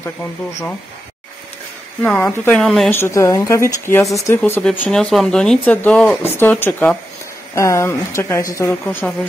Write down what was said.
Taką dużą. No, a tutaj mamy jeszcze te rękawiczki. Ja ze strychu sobie przyniosłam donicę do storczyka. Czekajcie, to do kosza.